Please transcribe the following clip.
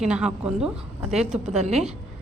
ಹಾಕ್ಕೊಂಡು ಅದೇ ತುಪ್ಪದಲ್ಲಿ.